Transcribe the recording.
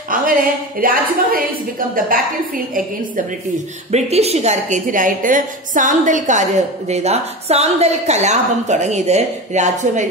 അങ്ങനെ Rajmahal Hills become the battlefield against the British. ബ്രിട്ടീഷുകാർക്കെതിരായിട്ട് സാന്തൽക്കാര് ചെയ്ത സാന്തൽ കലാപം തുടങ്ങിയത്.